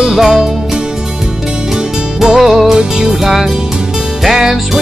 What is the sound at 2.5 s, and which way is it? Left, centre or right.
Music, centre.